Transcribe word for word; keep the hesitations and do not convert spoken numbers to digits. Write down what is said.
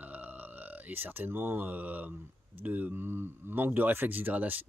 Et certainement euh, de manque de réflexe.